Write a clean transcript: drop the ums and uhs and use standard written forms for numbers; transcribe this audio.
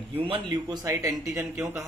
Human leucocyte antigen क्यों कहा?